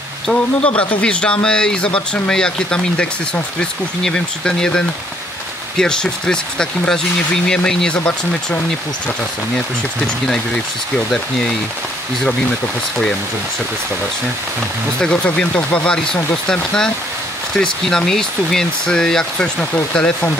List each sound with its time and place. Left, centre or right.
0.3 s speech: centre
15.0 s speech: centre
17.6 s speech: centre